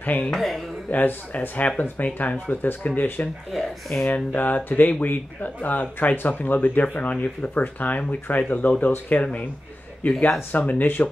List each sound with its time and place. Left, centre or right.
0.0 s speech: left
0.3 s speech: centre
0.8 s speech: left
3.5 s speech: centre
4.1 s speech: left
10.0 s speech: left